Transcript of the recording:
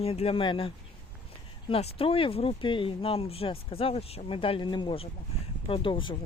Для мене. Нас троє в групі, і нам вже сказали, що ми далі не можемо продовжувати.